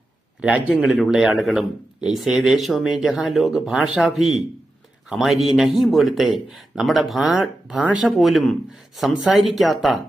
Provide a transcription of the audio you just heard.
രാജ്യങ്ങളിലുള്ള ആളുകളും. ഐസേ ദേശോ മേ ജഹാ ലോക ഭാഷാ ഭീ ഹമാരി നഹീം പോലത്തെ, നമ്മുടെ ഭാഷ പോലും സംസാരിക്കാത്ത.